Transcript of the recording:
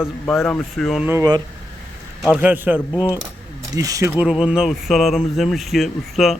Bayramüstü yoğunluğu var. Arkadaşlar bu dişli grubunda ustalarımız demiş ki usta.